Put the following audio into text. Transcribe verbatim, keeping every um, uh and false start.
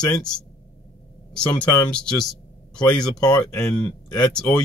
Sense sometimes just plays a part, and that's all.